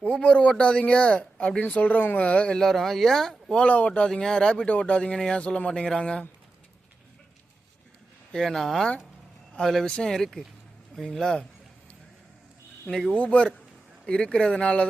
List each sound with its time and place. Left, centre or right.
0.2 s speech: centre
4.1 s speech: centre
4.5 s speech: left
5.1 s speech: centre
8.3 s speech: centre
12.9 s speech: centre
13.1 s speech: centre